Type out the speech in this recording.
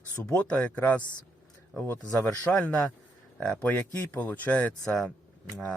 Субота якраз от, завершальна, по якій, виходить,